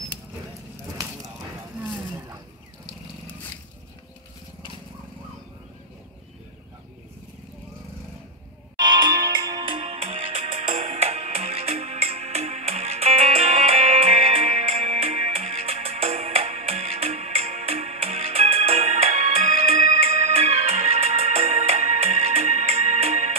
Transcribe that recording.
(no speech)